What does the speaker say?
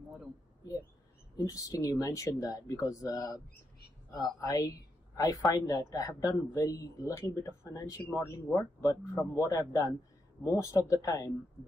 Model. Yeah, interesting you mentioned that, because I find that I have done very little bit of financial modeling work, but from what I've done, most of the time